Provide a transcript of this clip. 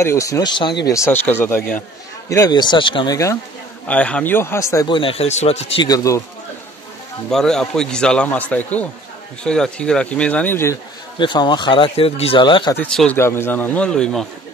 Остинош санги версачка задагиян. Ира версачка меган. Ай ҳамё ҳастай, бо ина хеле сурати тигр дор. Барои апои гизалам ҳастай ку. Мисол я тигра ки мезанӣ, мефаҳман характерат гизала, хати соз гап мезананд. Молоима.